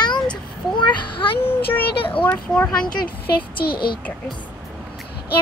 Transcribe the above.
Around 400 or 450 acres.